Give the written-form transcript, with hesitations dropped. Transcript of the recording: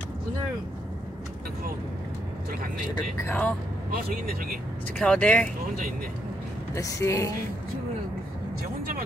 오늘 Cow 들어갔네 이제. The cow. 어, 저기 있네, 저기. Is the cow there? 저 혼자 있네. Let's see. 쟤 혼자만.